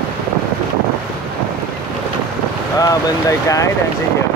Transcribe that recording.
Bên tay trái đang xây dựng.